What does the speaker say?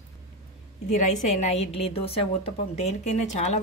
ఇది రైస్ అయినా ఇడ్లీ, దోశ, ఊత్తపం దేనికైనా చాలా.